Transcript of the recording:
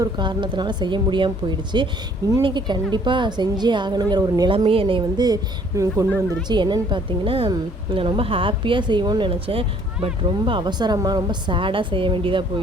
ஒரு காரணத்தினால செய்ய முடியாமல் போயிடுச்சு. இன்றைக்கி கண்டிப்பாக செஞ்சே ஆகணுங்கிற ஒரு நிலைமையை என்னை வந்து கொண்டு வந்துருச்சு. என்னென்னு பார்த்தீங்கன்னா, நான் ரொம்ப ஹாப்பியாக செய்வோன்னு நினச்சேன். பட் ரொம்ப அவசரமாக ரொம்ப சேடாக செய்ய வேண்டியதாக.